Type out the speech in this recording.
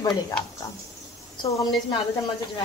बढ़ेगा आपका। सो हमने इसमें आधा चम्मच अजवाइन।